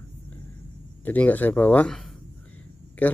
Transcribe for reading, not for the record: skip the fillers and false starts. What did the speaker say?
Jadi nggak saya bawa. Oke.